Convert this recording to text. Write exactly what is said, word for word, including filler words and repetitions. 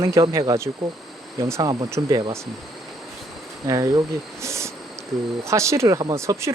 겸 해가지고 영상 한번 준비해 봤습니다. 예, 여기 그 화씨를 한번 섭씨.